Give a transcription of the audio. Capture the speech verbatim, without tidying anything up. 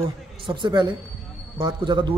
सबसे पहले बात को ज़्यादा दूर।